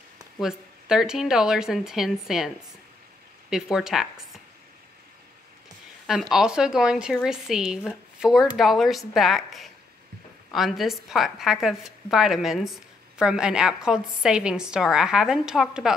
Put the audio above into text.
Was $13.10 before tax. I'm also going to receive $4 back on this pack of vitamins from an app called SavingStar. I haven't talked about